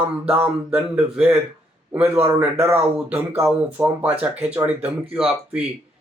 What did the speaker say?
દામ, દંડ, ભેદ, ઉમેદવારોને ડરાવવું, ધમકાવવું, ફોર્મ પાછા ખેંચવાની ધમકીઓ આપવી.